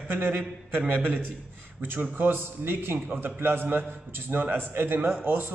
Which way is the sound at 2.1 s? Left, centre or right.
Right.